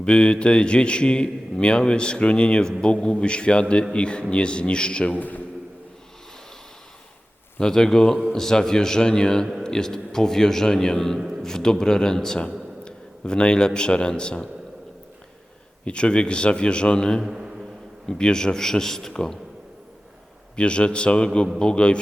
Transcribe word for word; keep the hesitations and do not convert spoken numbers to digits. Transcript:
By te dzieci miały schronienie w Bogu, by świat ich nie zniszczył. Dlatego zawierzenie jest powierzeniem w dobre ręce, w najlepsze ręce. I człowiek zawierzony bierze wszystko. Bierze całego Boga i